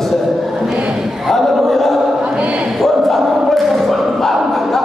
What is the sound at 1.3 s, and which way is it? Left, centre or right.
Chant, centre.